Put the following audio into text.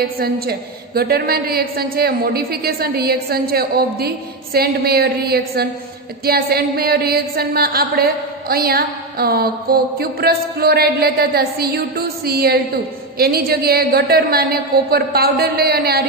Reaction છે. ગટરમેન reaction છે modification reaction છે ઓફ the સેન્ડમેયર reaction. ત્યાં સેન્ડમેયર રિએક્શનમાં આપણે અહીંયા ક્યુપ્રસ ક્લોરાઇડ લેતા હતા Cu2Cl2, એની જગ્યાએ ગટરમાને કોપર પાવડર લઈ અને આ.